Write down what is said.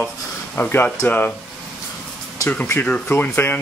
I've got two computer cooling fans.